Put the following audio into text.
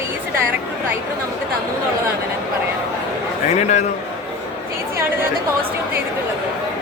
Space director, writer നമുക്ക് തന്നു എന്നുള്ളതാണ് അതിനകത്ത് പറയാനുള്ളത്. എങ്ങനെയുണ്ടായിരുന്നു? ചേച്ചിയാണ് ഇതിനകത്ത് കോസ്റ്റ്യൂം ചെയ്തിട്ടുള്ളത്.